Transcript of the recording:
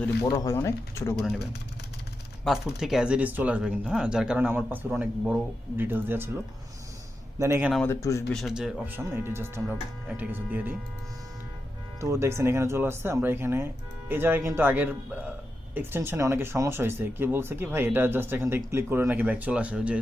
যদি বড় হয় অনেক, ছোট করে নেবেন। পাসপোর্ট থেকে as it is চলে আসবে কিন্তু, হ্যাঁ, যার কারণে আমার পাসপোর্ট অনেক বড় ডিটেলস দেওয়া ছিল। দেন এখানে আমাদের ট্যুরিস্ট ভিসার যে অপশান, এটি জাস্ট আমরা একটা কিছু দিয়ে দিই। তো দেখছেন এখানে চলে আসছে। আমরা এখানে এই জায়গায় কিন্তু আগের এক্সটেনশনে অনেকের সমস্যা হয়েছে, কি বলছে কি ভাই এটা জাস্ট এখান থেকে ক্লিক করে নাকি ব্যাক চলে আসে, ওই যে।